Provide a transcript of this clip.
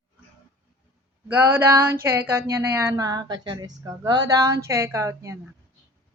Go down, check out nyo na yan, mga kacharis ko. Go down, check out nyo na.